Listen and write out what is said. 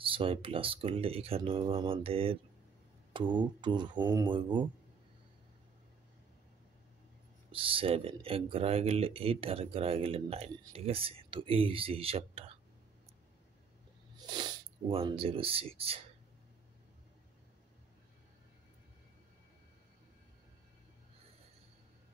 6 plus করলে এখানে হইব আমাদের 2, টুর হোম হইব 7, এক গ্রায় গেলে 8 আর এক গ্রায় গেলে 9, ঠিক আছে? তো এই হচ্ছে হিসাবটা 106।